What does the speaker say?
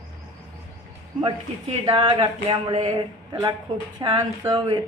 मटकीची डाळ घातल्यामुळे त्याला खूप छान चव येते.